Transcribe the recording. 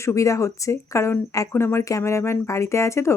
সুবিধা হচ্ছে, কারণ এখন আমার ক্যামেরাম্যান বাড়িতে আছে তো।